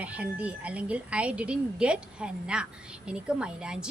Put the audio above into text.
Mehndi, അല്ലെങ്കിൽ I didn't get henna, എനിക്ക് മൈലാഞ്ചി.